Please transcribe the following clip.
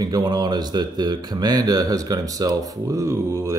Going on is that the commander has got himself, woo,